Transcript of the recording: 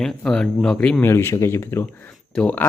નોકરી મેળવી શકે છે મિત્રો. તો આ.